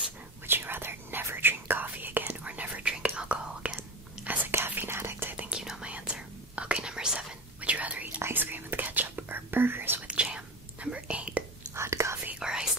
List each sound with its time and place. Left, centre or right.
0.5 s whispering: right
2.2 s whispering: right
4.6 s whispering: right
5.5 s whispering: centre
5.9 s whispering: right
7.6 s whispering: right
8.2 s whispering: right
10.0 s whispering: centre
11.7 s whispering: right
12.4 s whispering: centre